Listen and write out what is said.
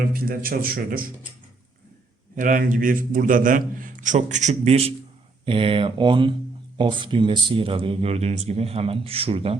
Pilden çalışıyordur. Herhangi bir burada da çok küçük bir on off düğmesi yer alıyor gördüğünüz gibi hemen şurada.